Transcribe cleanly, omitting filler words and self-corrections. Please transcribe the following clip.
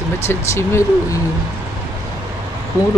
मैं सच्ची में रोई हूँ।